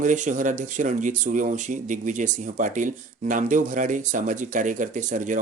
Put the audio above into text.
काँग्रेस शहराध्यक्ष रणजित सूर्यवंशी, दिग्विजयसिंह पाटील, नामदेव भराडे, सामाजिक कार्यकर्ते सर्जेराव.